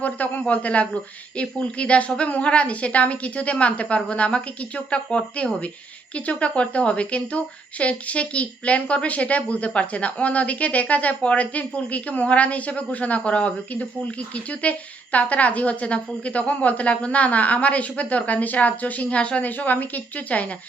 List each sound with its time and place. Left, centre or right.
0.0 s a woman's voice: left
19.5 s a woman's voice: left